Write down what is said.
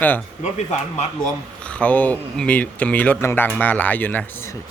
เออ รถพิสารมัดรวม เขาจะมีรถดัง ๆ มาหลายอยู่นะ